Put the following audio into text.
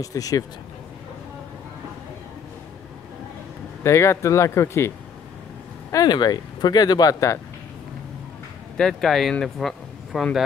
The shift. They got the locker key. Anyway, forget about that. That guy in the front.